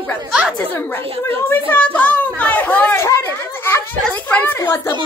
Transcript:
Rep. Autism rep. Do I always have? Oh, my heart. It's actually Friend Squad double.